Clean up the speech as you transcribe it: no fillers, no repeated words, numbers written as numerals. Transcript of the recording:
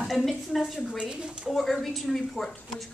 A mid-semester grade or a written report, which